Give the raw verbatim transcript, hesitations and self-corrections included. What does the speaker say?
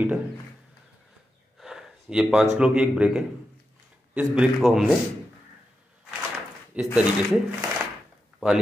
है। ये पाँच किलो की एक ब्रिक है। इस ब्रिक को हमने इस तरीके से पानी।